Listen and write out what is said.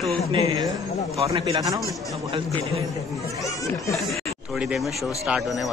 तो उसने थॉर ने पेला था ना, अब वो हल्क पेलेगा। थोड़ी देर में शो स्टार्ट होने वाला।